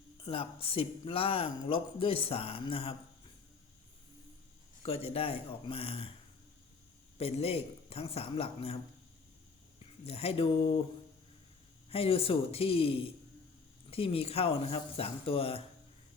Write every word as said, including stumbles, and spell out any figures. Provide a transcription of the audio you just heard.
หลักสิบล่างลบด้วยสามนะครับ ก็จะได้ออกมาเป็นเลขทั้งสามหลักนะครับ เดี๋ยวให้ดูให้ดูสูตรที่ที่มีเข้านะครับสามตัว